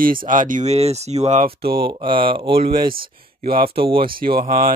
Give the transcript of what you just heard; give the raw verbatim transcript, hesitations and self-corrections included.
These are the ways you have to uh, always you have to wash your hands.